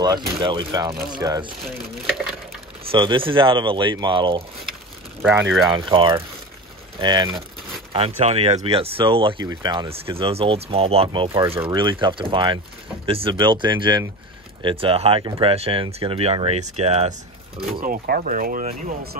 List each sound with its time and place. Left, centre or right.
0.0 s speech: centre
2.9 s speech: centre
5.7 s speech: centre